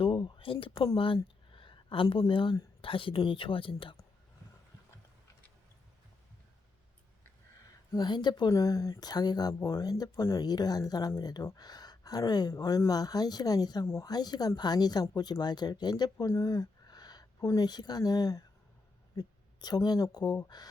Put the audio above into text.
핸드폰만 안 보면 다시 눈이 좋아진다고. 그러니까 핸드폰을 자기가 뭘 핸드폰을 일을 하는 사람이라도 하루에 얼마 1시간 이상 뭐 1시간 반 이상 보지 말자, 이렇게 핸드폰을 보는 시간을 정해놓고.